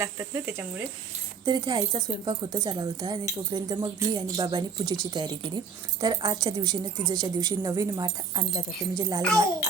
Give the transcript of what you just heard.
लागतात ना त्याच्यामुळे. तर इथे आईचा स्वयंपाक होतच आला होता आणि तोपर्यंत मग मी आणि बाबांनी पूजेची तयारी केली. तर आजच्या दिवशी ना, तिजच्या दिवशी नवीन माठ आणला जाते, म्हणजे लाल माठ.